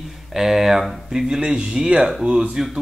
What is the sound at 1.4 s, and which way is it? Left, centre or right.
Speech, right.